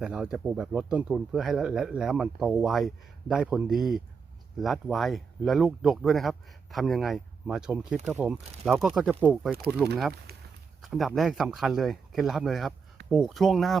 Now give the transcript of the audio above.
แต่เราจะปลูกแบบลดต้นทุนเพื่อให้แล้วมันโตไวได้ผลดี รัดไวและลูกดกด้วยนะครับทำยังไงมาชมคลิปครับผม เราก็จะปลูกไปขุดหลุมนะครับ อันดับแรกสำคัญเลยเคล็ดลับเลยครับ ปลูกช่วงหน้า